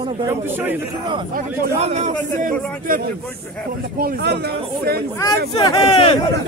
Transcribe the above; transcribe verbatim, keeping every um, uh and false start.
You want me to show you the Quran? Allah sends devils. Allah sends Answer him!